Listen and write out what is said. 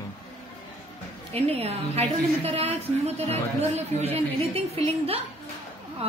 Any hydropneumothorax, pneumothorax, pleural effusion, anything filling the